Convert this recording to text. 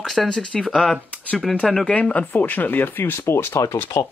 N60 Super Nintendo game. Unfortunately, a few sports titles pop